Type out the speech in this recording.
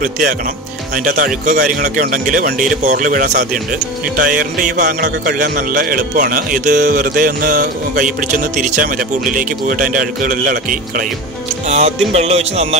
വൃത്തിയാക്കണം. അതിന്റെ അകത്ത് അഴുക്കോ കാര്യങ്ങളൊക്കെ ഉണ്ടെങ്കിൽ വണ്ടിയിൽ പോറൽ വീഴാൻ സാധ്യതയുണ്ട്. ഈ ടയറിന്റെ ഈ ഭാഗങ്ങളൊക്കെ കഴുകാൻ നല്ല എളുപ്പമാണ്. ഇത് വെറുതെ ഒന്ന് കൈ പിടിച്ചൊന്ന് തിരിച്ചാൽ മതി. അപ്പോൾ ഉള്ളിലേക്ക് പോയിട്ട് അതിന്റെ അഴുക്കുകളെല്ലാം ഇളക്കി കളയും. ആദ്യം വെള്ളം ഒഴിച്ച് നന്നായി.